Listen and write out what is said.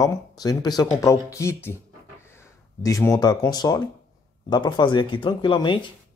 Vocês não precisam comprar o kit desmonta console. Dá para fazer aqui tranquilamente.